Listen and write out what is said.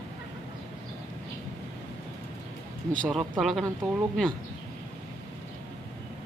Ang sarap talaga ng tulog niya.